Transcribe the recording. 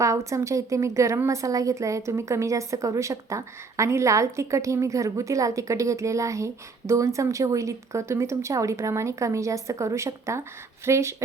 पाव चमचा इथे मी गरम मसाला घेतला आहे, तुम्ही कमी जास्त करू शकता. आणि लाल तिखट हे मी घरगुती लाल तिखट घेतलेलं आहे, 2 चमचे होईल इतकं, तुम्ही तुमच्या आवडीप्रमाणे कमी जास्त करू शकता. फ्रेश.